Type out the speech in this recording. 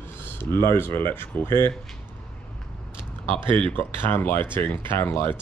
Loads of electrical here. Up here you've got can lighting,